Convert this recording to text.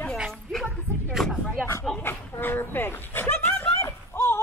You want the secure cup, right? Yeah. Okay, perfect. Come on, bud. Oh.